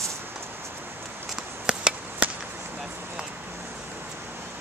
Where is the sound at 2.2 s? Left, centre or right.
Right.